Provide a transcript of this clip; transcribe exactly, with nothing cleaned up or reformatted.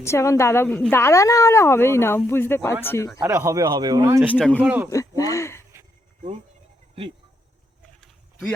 আচ্ছা, এখন দাদা দাদা না হলে হবেই না, বুঝতে পারছি। আরে হবে হবে, ওরা চেষ্টা করো। তুই।